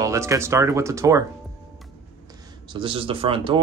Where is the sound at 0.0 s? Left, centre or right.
Centre.